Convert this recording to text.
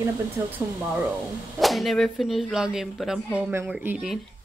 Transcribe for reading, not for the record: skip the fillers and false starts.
Up until tomorrow. I never finished vlogging, but I'm home and we're eating.